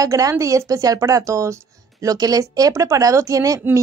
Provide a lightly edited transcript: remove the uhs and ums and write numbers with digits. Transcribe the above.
Grande y especial para todos. Lo que les he preparado tiene mi